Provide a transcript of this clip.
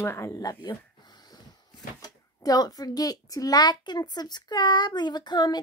I love you. Don't forget to like and subscribe. Leave a comment.